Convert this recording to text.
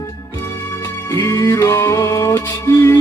이러지.